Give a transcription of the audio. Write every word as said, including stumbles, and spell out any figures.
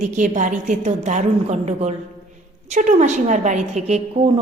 এদিকে বাড়িতে তো দারুণ গণ্ডগোল। ছোট মাসিমার বাড়ি থেকে কোনো।